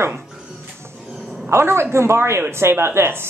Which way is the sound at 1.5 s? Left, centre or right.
Right.